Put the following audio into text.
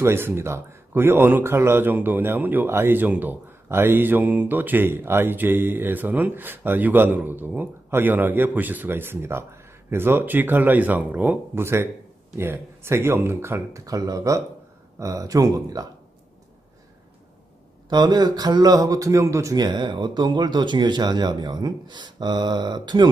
수가 있습니다. 그게 어느 칼라 정도냐면 요 I 정도, I 정도 J, IJ에서는 육안으로도 확연하게 보실 수가 있습니다. 그래서 G 칼라 이상으로 무색, 예, 색이 없는 칼라가 좋은 겁니다. 다음에 칼라하고 투명도 중에 어떤 걸 더 중요시하냐면 투명.